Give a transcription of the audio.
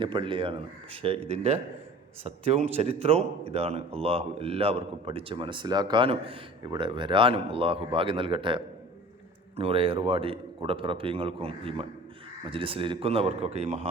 പള്ളിയാണ്. പക്ഷേ ഇതിന്റെ സത്യവും ചരിത്രവും ഇതാണ്. അള്ളാഹു എല്ലാവർക്കും പഠിച്ച് മനസ്സിലാക്കാനും ഇവിടെ വരാനും അള്ളാഹു ഭാഗ്യം നൽകട്ടെ. നൂറെ ഏർവാടി കൂടപ്പിറപ്പിങ്ങൾക്കും ഈ മജ്ലിസിലിരിക്കുന്നവർക്കൊക്കെ ഈ മഹാ.